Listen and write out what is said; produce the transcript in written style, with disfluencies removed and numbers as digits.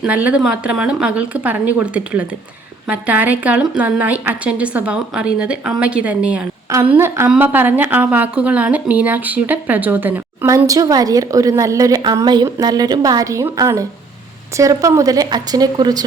നല്ലത് മാത്രമാണ് മകൾക്ക് പറഞ്ഞു കൊടുത്തിട്ടുള്ളത്. മറ്റാരേക്കാളും നന്നായി അച്ഛന്റെ സ്വഭാവം അറിയുന്നത് അമ്മയ്ക്ക് തന്നെയാണ്. അന്ന് അമ്മ പറഞ്ഞ ആ വാക്കുകളാണ് മീനാക്ഷിയുടെ പ്രചോദനം. മഞ്ജു വാര്യർ ഒരു നല്ലൊരു അമ്മയും നല്ലൊരു ഭാര്യയും ആണ്. ചെറുപ്പം മുതലേ അച്ഛനെക്കുറിച്ചുള്ള